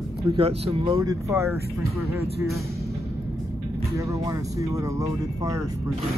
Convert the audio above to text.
We got some loaded fire sprinkler heads here. If you ever want to see what a loaded fire sprinkler